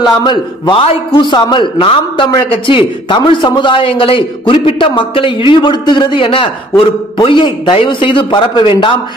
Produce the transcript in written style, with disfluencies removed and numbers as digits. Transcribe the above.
சொல்லாமல் வாய் கூசாமல் நாம் தமிழர் கட்சி தமிழ் சமுதாயங்களை குறிப்பிட்ட மக்களை இழிவுபடுத்துகிறது என ஒரு பொய்யை தயவு செய்து பரப்ப வேண்டாம்.